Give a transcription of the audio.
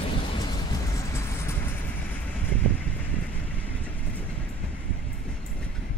(no speech)